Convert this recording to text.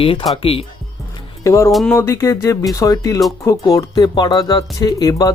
থাকে। এবার অন্যদিকে যে বিষয়টি লক্ষ্য করতে পারা যাচ্ছে, এবার